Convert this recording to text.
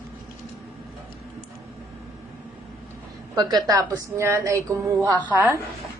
Pagkatapos niyan ay kumuha ka.